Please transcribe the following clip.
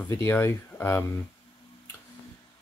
Video.